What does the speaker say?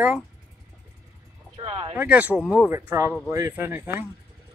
Try. I guess we'll move it probably, if anything.